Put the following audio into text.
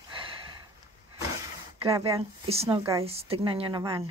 Grabe ang snow, guys. Tignan nyo naman.